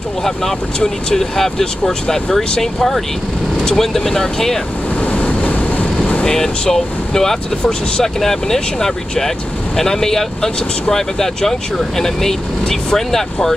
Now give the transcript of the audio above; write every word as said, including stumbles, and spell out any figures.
Will have an opportunity to have discourse with that very same party to win them in our camp. And so, you know, after the first and second admonition, I reject, and I may unsubscribe at that juncture, and I may defriend that party.